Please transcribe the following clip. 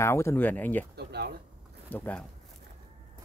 Áo cái thân huyền này anh nhỉ? Độc đáo đấy. Độc đáo.